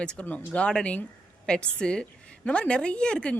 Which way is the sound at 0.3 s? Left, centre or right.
Left.